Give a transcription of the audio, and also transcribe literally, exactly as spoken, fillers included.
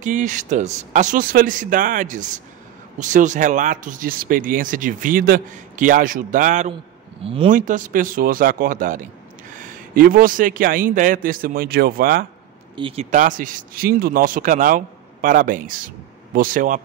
Conquistas, as suas felicidades, os seus relatos de experiência de vida que ajudaram muitas pessoas a acordarem. E você que ainda é testemunho de Jeová e que está assistindo o nosso canal, parabéns. Você é uma